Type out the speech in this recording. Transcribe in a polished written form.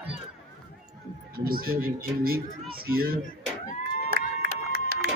Number 7, Enrique Sierra.